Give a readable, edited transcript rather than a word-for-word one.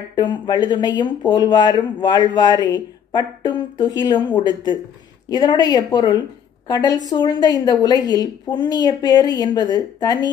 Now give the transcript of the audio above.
மட்டும் வழுதுணையும் போல்வாரும் வாழ்வாரே பட்டும் துகிலும் உடுத்து. இதனுடைய பொருள், கடல் சூழ்ந்த இந்த உலகில் புண்ணிய பேறு என்பது தனி.